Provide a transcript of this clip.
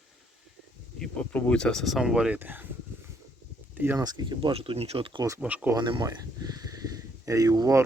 І попробую це все сам варити. Я, наскільки бачу, тут нічого такого важкого немає. Я її увару.